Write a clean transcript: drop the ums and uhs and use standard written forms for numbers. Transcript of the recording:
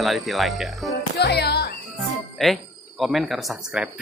Lali di like ya. Bodoh ya. Komen karo subscribe.